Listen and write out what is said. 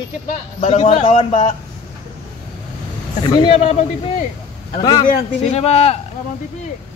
Dikit, Pak. Bareng wartawan, Pak. Sini ya, Bang, Abang TV. Anak TV, anak TV. Sini, Pak. Abang TV.